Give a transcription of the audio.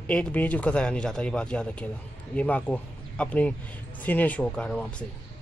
एक बीज उसका ज़ाया नहीं जाता, ये बात याद रखिएगा। ये मैं आपको अपनी सीनियर शो कर रहा हूँ आपसे।